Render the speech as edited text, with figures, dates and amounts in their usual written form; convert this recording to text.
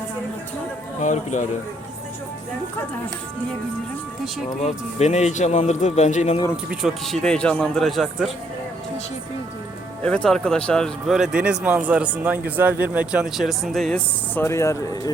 Anlatıyor. Harikulade. Bu kadar diyebilirim. Teşekkür ediyorum. Vallahi beni heyecanlandırdı. Bence inanıyorum ki birçok kişiyi de heyecanlandıracaktır. Teşekkür ediyorum. Evet arkadaşlar, böyle deniz manzarasından güzel bir mekan içerisindeyiz. Sarıyer.